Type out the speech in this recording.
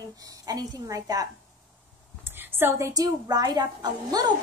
Anything like that. So they do ride up a little